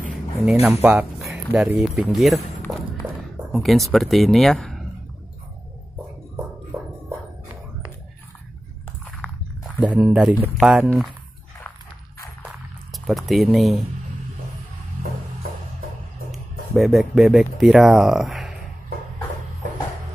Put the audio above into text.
Ini nampak dari pinggir mungkin seperti ini ya. Dan dari depan seperti ini. Bebek-bebek viral.